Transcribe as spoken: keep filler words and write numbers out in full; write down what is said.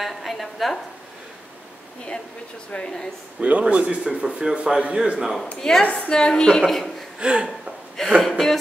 Ein Avdat, he, and which was very nice. We always Persistent for five years now. Yes, no, he he was.